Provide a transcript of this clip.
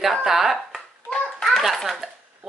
Got that. Got some.